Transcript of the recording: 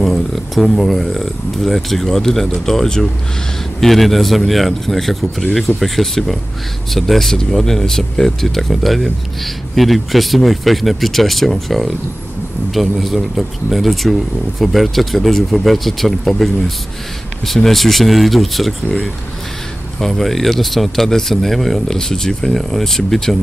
Kumove 2-3 godine da dođu ili ne znam ja nekakvu priliku, pa ih krstimo sa 10 godina ili sa 5 i tako dalje, ili krstimo ih pa ih ne pričešćamo kao do, ne znam, dok ne dođu u pubertet, kad dođu u pubertet oni pobegnu, mislim, neće više ni da idu u crkvu i jednostavno ta deca nemaju onda rasuđivanja, oni će biti.